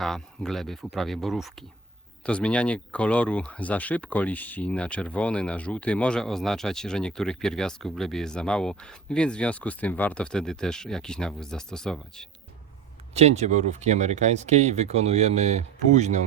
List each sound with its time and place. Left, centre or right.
0.0 s speech: centre
13.1 s speech: right